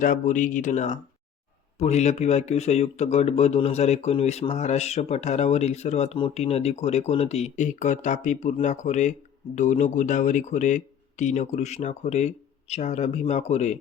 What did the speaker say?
बोरी गिरणा. पुढील PYQ संयुक्त गट ब 2019. महाराष्ट्र पठारावरील सर्वात मोठी नदी खोरे कोणती? 1 तापी पूर्णा खोरे, 2 गोदावरी खोरे, 3 कृष्णा खोरे, 4 भीमा खोरे.